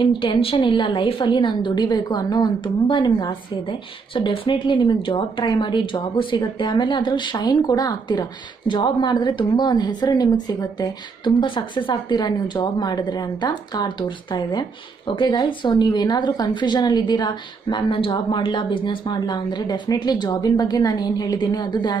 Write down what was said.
ನಿಮ್ಮ ಟೆನ್ಷನ್ ಇಲ್ಲ, ಲೈಫಲ್ಲಿ ನಾನು ದುಡಿಬೇಕು ಅನ್ನೋ ಒಂದು ತುಂಬ ನಿಮ್ಗೆ ಆಸೆ ಇದೆ. ಸೊ ಡೆಫಿನೆಟ್ಲಿ ನಿಮಗೆ ಜಾಬ್ ಟ್ರೈ ಮಾಡಿ, ಜಾಬು ಸಿಗುತ್ತೆ. ಆಮೇಲೆ ಅದ್ರಲ್ಲಿ ಶೈನ್ ಕೂಡ ಆಗ್ತೀರಾ. ಜಾಬ್ ಮಾಡಿದ್ರೆ ತುಂಬ ಒಂದು ಹೆಸರು ನಿಮಗೆ ಸಿಗುತ್ತೆ, ತುಂಬ ಸಕ್ಸಸ್ ಆಗ್ತೀರಾ ನೀವು ಜಾಬ್ ಮಾಡಿದ್ರೆ ಅಂತ ಕಾರ್ಡ್ ತೋರಿಸ್ತಾ ಇದೆ. Okay guys, so ನೀವೇನಾದರೂ ಕನ್ಫ್ಯೂಷನಲ್ಲಿ ಇದ್ದೀರಾ, ಮ್ಯಾಮ್ ನಾನು ಜಾಬ್ ಮಾಡಲಾ ಬಿಸ್ನೆಸ್ ಮಾಡಲಾ ಅಂದರೆ ಡೆಫಿನೆಟ್ಲಿ ಜಾಬಿನ ಬಗ್ಗೆ ನಾನು ಏನು ಹೇಳಿದ್ದೀನಿ ಅದು ಧ್ಯಾನ.